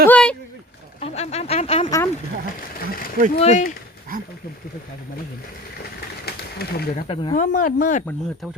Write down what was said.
เฮ้ย อามอามอามอามอามอาม เฮ้ย เฮ้ย ท่านผู้ชมคือไฟฉายผมมองไม่เห็น ท่านผู้ชมเดี๋ยวนะแป๊บนึงนะ เฮ้ยมืดมืด มันมืดท่านผู้ชม